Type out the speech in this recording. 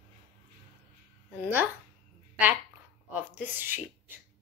and the back of this sheet.